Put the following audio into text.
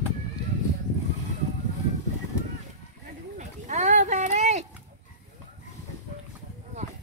Về đi.